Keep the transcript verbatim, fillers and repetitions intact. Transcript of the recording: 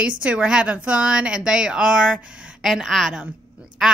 These two are having fun, and they are an item.